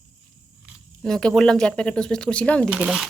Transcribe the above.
ওকে বললাম যে এক packet toast biscuit ছিল, আমি দিয়ে দিলাম।